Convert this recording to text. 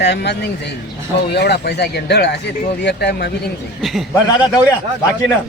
Time निघ जाईल भाऊ, एवढा पैसा घेऊन ढळ असे तो एक टाइम बी निघ जाईल. बरं दादा, जाऊ द्या बाकी ना.